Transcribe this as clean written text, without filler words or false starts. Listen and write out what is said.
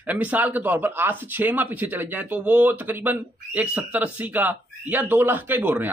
मिसाल के तौर पर आज से 6 माह पीछे चले जाएं तो वो तकरीबन एक 70-80 का या 2 लाख का ही बोल रहे हैं।